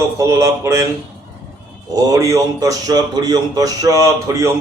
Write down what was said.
ফল লাভ করেন। হরি ওং তৎসৎ, হরি ওং তৎসৎ, হরি ওং।